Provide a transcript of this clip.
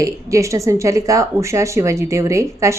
ज्येष्ठ संचालिका उषा शिवाजी देवरे, काशी.